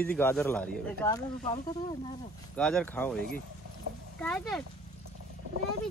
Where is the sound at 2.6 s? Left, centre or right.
Centre.